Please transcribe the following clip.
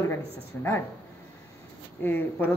Organizacional. Por